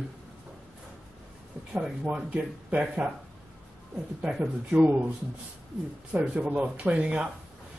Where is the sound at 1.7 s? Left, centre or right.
Centre.